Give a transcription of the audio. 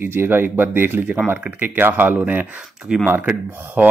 कीजिएगा, एक बार देख लीजिएगा मार्केट के क्या हाल हो रहे हैं, क्योंकि मार्केट बहुत।